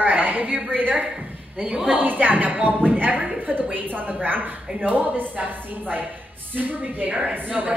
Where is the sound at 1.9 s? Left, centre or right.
Right.